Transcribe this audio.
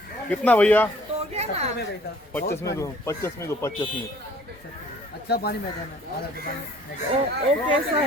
कितना भैया? 50 में दो, 50 में दो, 50 में. अच्छा पानी में आधा के पानी. ओ कैसा?